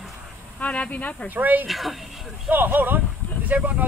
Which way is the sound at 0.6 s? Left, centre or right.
Left.